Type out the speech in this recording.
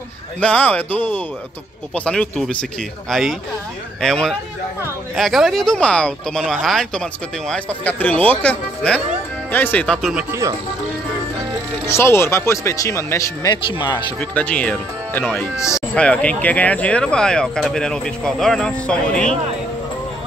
Não, é do... Eu vou postar no YouTube isso aqui. Aí é uma... É a galerinha do mal, tomando uma Heineken, tomando 51 reais pra ficar trilouca, né? E é isso aí, tá a turma aqui, ó. Só o ouro, vai pôr espetinho, mano, mete marcha, viu que dá dinheiro. É nóis. Aí, ó, quem quer ganhar dinheiro vai, ó. O cara vendendo ovinho de codorna, não, só o ourinho.